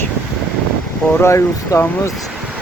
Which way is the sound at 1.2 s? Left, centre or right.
Left.